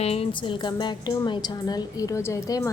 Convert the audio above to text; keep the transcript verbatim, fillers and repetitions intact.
Friends, welcome back to my channel. ఈరోజు అయితే.